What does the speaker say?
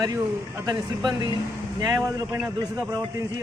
మరియు అతని సిబ్బంది న్యాయవాదులపైన దురుసుగా ప్రవర్తించి.